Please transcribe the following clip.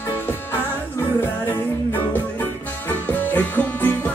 Ad urlare in noi e continuare.